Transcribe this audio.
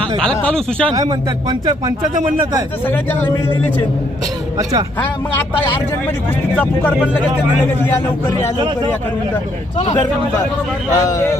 झालं चालू सुशांत. काय म्हणतात पंचाचं म्हणणं काय? सगळ्या त्यांना मिळलेलेच आहेत. हा, मग आता अर्जंट मध्ये कुस्तीचा पुकार पण लगेच त्यांनी लगेच या लवकर या लवकर या करून. जर.